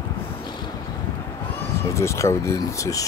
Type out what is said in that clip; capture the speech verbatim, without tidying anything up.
So just covered into.